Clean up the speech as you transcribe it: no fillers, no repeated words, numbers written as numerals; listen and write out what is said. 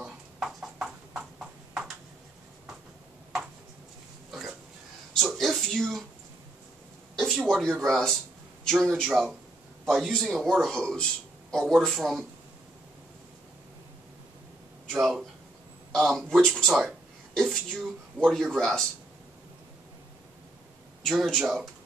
Okay, so if you water your grass during a drought by using a water hose or water from drought, if you water your grass during a drought.